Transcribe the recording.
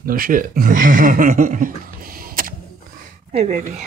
No shit. Hey, baby.